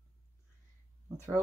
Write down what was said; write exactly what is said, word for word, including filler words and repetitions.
We'll throw